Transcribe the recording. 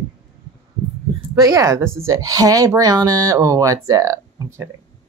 But yeah, this is it. Hey, Brianna, what's up? I'm kidding.